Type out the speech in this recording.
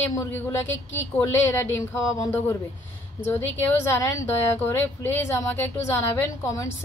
এই মুরগিগুলোকে কি করলে এরা ডিম খাওয়া বন্ধ করবে? যদি কেউ জানেন দয়া করে প্লিজ আমাকে একটু জানাবেন কমেন্টস।